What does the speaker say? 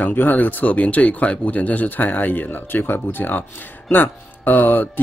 就它这个侧边这一块部件真是太碍眼了，这块部件啊，那。